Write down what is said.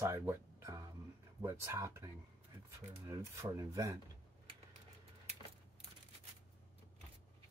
What's happening for an event.